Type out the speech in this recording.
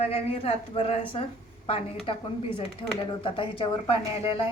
बघा, मी रातभर असं पाणी टाकून भिजत ठेवलेलं होतं. आता ह्याच्यावर पाणी आलेलं आहे.